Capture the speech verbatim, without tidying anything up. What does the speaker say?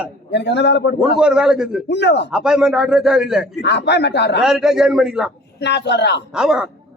எனக்கு என்ன வேலை போட்டு? உனக்கு ஒரு வேலை இருக்குது. உண்மைவா? அப்பாயின்மெண்ட் ஆர்டரே தேவையில்லை. Appointment order. டேரக்டா ஜாயின் பண்ணிக்கலாம். நான் சொல்றேன். ஆமா.